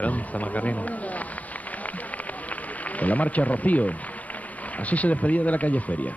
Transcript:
Esperanza Macarena. Con la marcha Rocío. Así se despedía de la calle Feria.